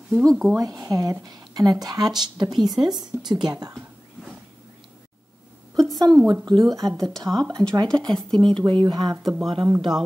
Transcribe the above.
We will go ahead and attach the pieces together. Put some wood glue at the top and try to estimate where you have the bottom dowel.